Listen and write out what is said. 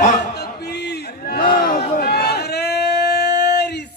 तकबीर।